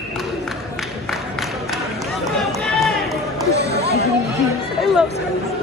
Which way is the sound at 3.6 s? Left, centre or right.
Right.